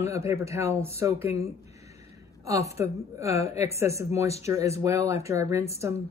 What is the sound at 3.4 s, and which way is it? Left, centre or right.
Speech, left.